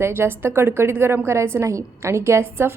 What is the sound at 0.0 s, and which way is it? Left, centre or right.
A woman's voice, right.